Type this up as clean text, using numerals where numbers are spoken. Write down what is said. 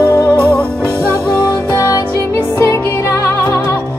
Tua bondade me seguirá.